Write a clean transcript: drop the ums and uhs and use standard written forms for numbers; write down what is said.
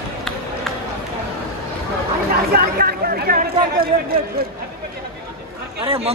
अरे।